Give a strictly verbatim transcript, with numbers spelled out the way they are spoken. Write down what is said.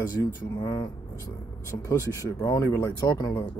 Ass YouTube, man. That's like some pussy shit, bro. I don't even like talking a lot, bro.